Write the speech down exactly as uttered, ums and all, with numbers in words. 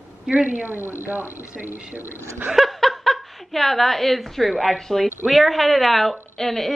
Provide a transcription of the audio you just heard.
You're the only one going, so you should remember. Yeah, that is true, actually. We are headed out, and it